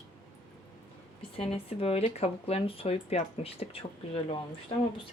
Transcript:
Bir senesi böyle kabuklarını soyup yapmıştık. Çok güzel olmuştu ama bu